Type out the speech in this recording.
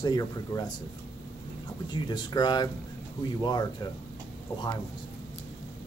Say you're progressive. How would you describe who you are to Ohioans?